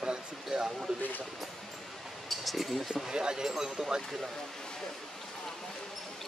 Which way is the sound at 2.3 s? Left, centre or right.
Centre.